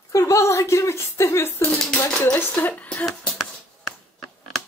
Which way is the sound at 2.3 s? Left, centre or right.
Left.